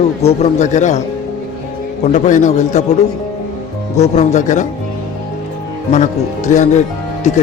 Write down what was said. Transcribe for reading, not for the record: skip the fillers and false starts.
గోపురం దగ్గర కొండపైన వెళ్తప్పుడు గోపురం దగ్గర మనకు 300 టికెట్.